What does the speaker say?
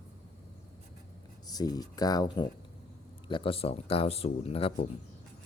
496 แล้วก็ 290 นะครับผม